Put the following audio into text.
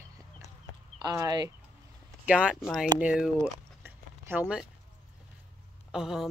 I got my new helmet.